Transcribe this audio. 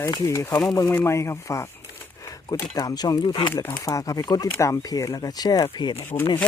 ที่เขามาเบิ่งใหม่ๆครับฝาก กดติดตามช่อง YouTube แล้วก็ฝากเข้าไปกดติดตามเพจแล้วก็แชร์เพจให้ผมเนี่ยครับ